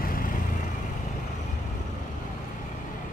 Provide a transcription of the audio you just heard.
(no speech)